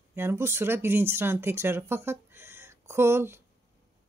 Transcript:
Yani bu sıra birinci sıranın tekrarı, fakat kol.